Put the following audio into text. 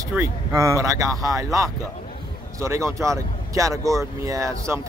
Street, but I got high lockup. So they're gonna try to categorize me as some.